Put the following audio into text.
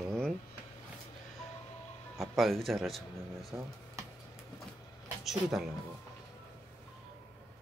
아빠 의자를 점령해서 추루 달라고.